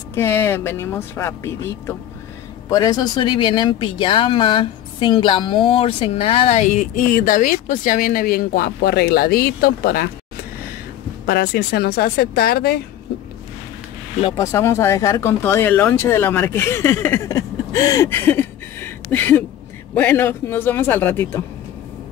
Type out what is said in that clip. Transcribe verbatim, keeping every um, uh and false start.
Que venimos rapidito. Por eso Suri viene en pijama, sin glamour, sin nada. Y, y David pues ya viene bien guapo, arregladito para, para si se nos hace tarde. Lo pasamos a dejar con todo el lonche de la marquesa. Bueno, nos vemos al ratito.